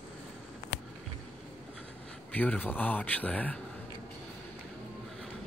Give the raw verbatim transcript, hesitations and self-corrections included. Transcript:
Beautiful arch there.